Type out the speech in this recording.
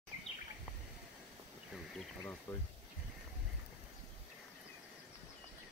That's kind of cool. Hold on, story.